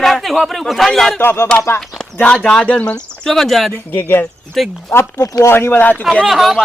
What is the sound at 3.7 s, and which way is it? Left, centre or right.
Speech, left.